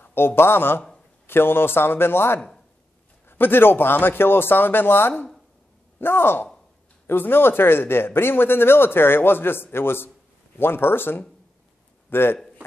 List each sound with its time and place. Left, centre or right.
0.0 s a man's voice: left